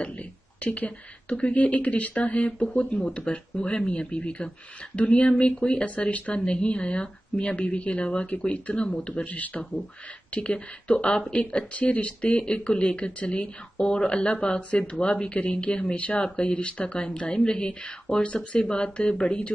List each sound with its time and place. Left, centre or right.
0.6 s speech: left
12.2 s speech: left